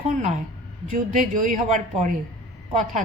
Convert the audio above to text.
এখন নয়, যুদ্ধে জয়ী হবার পরে, কথা।